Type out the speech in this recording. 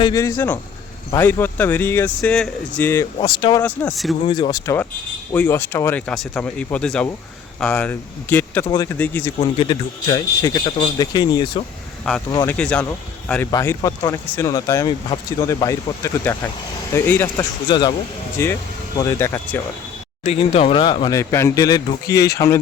বেরিয়েছে না, বাহির পথটা বেরিয়ে গেছে যে ওয়াচ টাওয়ার আছে না, শ্রীভূমি যে ওয়াচ টাওয়ার, ওই ওয়াচ টাওয়ারের কাছে। তো আমরা এই পথে যাব। আর গেটটা তোমাদেরকে দেখি যে কোন গেটে ঢুকতে হয়, সেই গেটটা তোমরা দেখেই নিয়েছো আর তোমরা অনেকেই জানো। আর এই বাহির পথটা অনেকে চেনো না, তাই আমি ভাবছি তোমাদের বাহির পথটা একটু দেখাই। তাই এই রাস্তা সোজা যাব, যে তোমাদের দেখাচ্ছি আবার। কিন্তু আমরা মানে প্যান্ডেলে ঢুকিয়ে এই সামনে।